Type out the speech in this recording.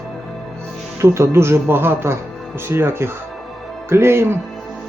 Тут дуже багато усіляких клейм.